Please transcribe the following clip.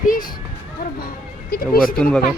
Fish. तर वरतून बघा.